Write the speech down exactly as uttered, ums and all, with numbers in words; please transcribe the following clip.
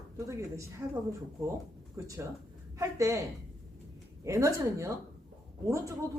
두들기듯이 해봐도 좋고, 그렇죠? 할 때 에너지는요, 오른쪽으로.